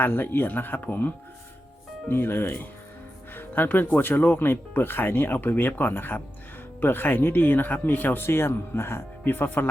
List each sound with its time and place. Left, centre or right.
0.0 s speech: left